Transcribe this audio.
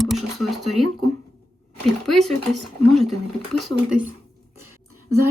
Пишу свою сторінку. Підписуйтесь, можете не підписуватись.